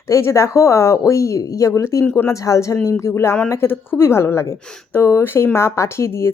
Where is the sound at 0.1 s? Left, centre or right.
Left.